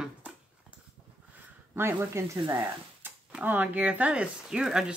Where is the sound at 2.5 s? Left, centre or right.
Right.